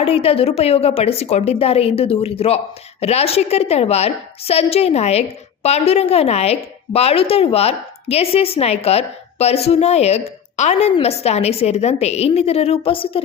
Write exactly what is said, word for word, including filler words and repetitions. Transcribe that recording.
ಆಡಳಿತ ದುರುಪಯೋಗ ಪಡಿಸಿಕೊಂಡಿದ್ದಾರೆ ಎಂದು ದೂರಿದರು. ರಾಜಶೇಖರ್ ತಳವಾರ್, ಸಂಜಯ್ ನಾಯಕ್, ಪಾಂಡುರಂಗ ನಾಯಕ್, ಬಾಳು ತಳವಾರ್, ಎಸ್ಎಸ್ ನಾಯ್ಕರ್, ಪರಸು ನಾಯಕ್, ಆನಂದ್ ಮಸ್ತಾನೆ ಸೇರಿದಂತೆ ಇನ್ನಿತರರು ಉಪಸ್ಥಿತರಿದ್ದರು.